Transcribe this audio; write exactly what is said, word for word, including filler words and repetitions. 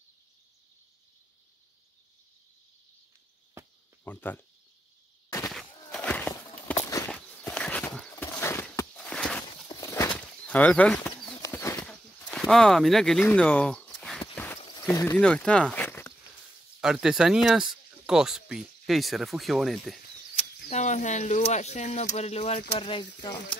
Mortal. A ver, Fer. Ah, mirá qué lindo. Qué lindo que está. Artesanías Cospi. ¿Qué dice? Refugio Bonete. Estamos en el lugar, yendo por el lugar correcto.